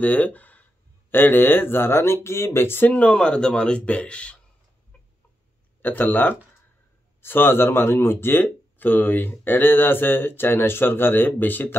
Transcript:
De, eçe zará niki veksin no mare de manúic bec. Étalla 6000 manúic moijjé, toi eçe de asé Cainar sorkare beci.